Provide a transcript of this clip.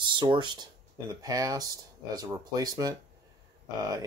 Sourced in the past as a replacement.